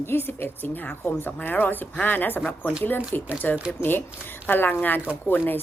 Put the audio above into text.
21 สิงหาคม 2515 นะสำหรับคนที่เลื่อนฟีดมาเจอคลิปนี้ พลังงานของคุณใน